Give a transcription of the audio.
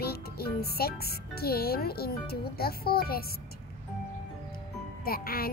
Big insects came into the forest. The